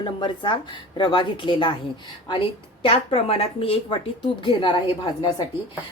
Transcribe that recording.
नंबरचा रवा घेतलेला आहे आणि त्याच प्रमाणात मी 1 वाटी तूप घेणार आहे भाजण्यासाठी.